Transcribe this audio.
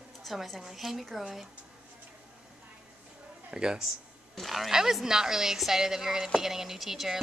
So am I saying like, hey, McRoy? I guess. I was not really excited that we were going to be getting a new teacher.